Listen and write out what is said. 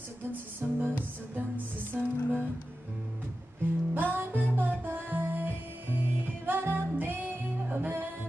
Dança samba, dança samba. Bye bye bye bye.